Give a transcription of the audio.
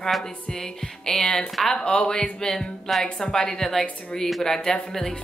Probably see. And I've always been like somebody that likes to read, but I definitely